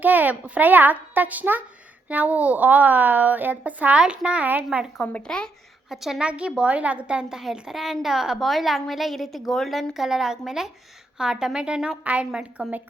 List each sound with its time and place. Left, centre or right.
0.0 s a woman's voice: right
4.0 s a woman's voice: right
5.2 s speech: centre
5.9 s a woman's voice: centre
6.1 s a woman's voice: right